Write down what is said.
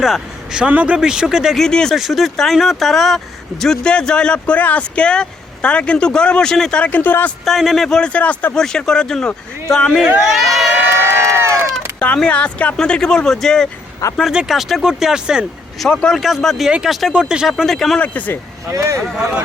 সমগ্র বিশ্বকে দেখিয়ে দিয়েছে। শুধু তাই না, তারা যুদ্ধে জয়লাভ করে আজকে তারা কিন্তু ঘরে বসে নেই, তারা কিন্তু রাস্তায় নেমে পড়েছে রাস্তা পরিষ্কার করার জন্য। তো আমি আজকে আপনাদেরকে বলবো যে আপনারা যে কাজটা করতে আসছেন, সকল কাজ বাদ দিয়ে এই কাজটা করতে এসে আপনাদের কেমন লাগতেছে?